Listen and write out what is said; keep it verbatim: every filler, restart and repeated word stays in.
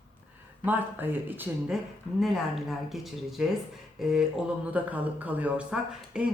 Mart ayı içinde neler neler geçireceğiz. E, olumlu da kal- kalıyorsak en